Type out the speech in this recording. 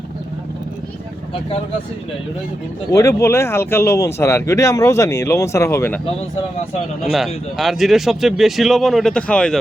কারো কাছেই নাই, ওটা হচ্ছে ভুল কথা। ওইটা বলে হালকা লবণ ছাড়া আর কি, ওইটা আমরাও জানি লবণ ছাড়া হবে না। লবণ ছাড়া মাছ হয় না, নষ্ট হয়ে যাবে। না, আর যেটা সবচেয়ে বেশি লবণ ওইটা তো খাওয়াই যাবে।